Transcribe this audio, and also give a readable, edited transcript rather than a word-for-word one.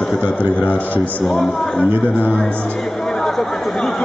Tatry hráč číslom 11.